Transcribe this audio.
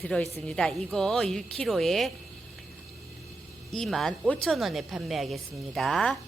들어있습니다. 이거 1kg에 25,000원에 판매하겠습니다.